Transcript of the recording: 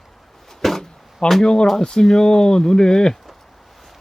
안경을 안 쓰면 눈에.